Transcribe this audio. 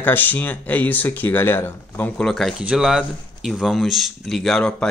A caixinha é isso aqui, galera. Vamos colocar aqui de lado e vamos ligar o aparelho.